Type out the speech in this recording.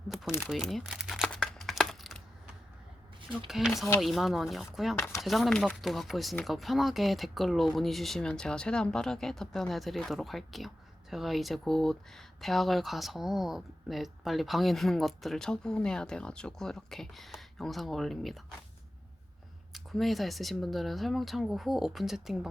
핸드폰이 보이네요. 이렇게 해서 20,000원이었고요. 제작렌박도 갖고 있으니까 편하게 댓글로 문의 주시면 제가 최대한 빠르게 답변해 드리도록 할게요. 제가 이제 곧 대학을 가서 빨리 방에 있는 것들을 처분해야 돼가지고 이렇게 영상을 올립니다. 구매 의사 있으신 분들은 설명 참고 후 오픈 채팅방.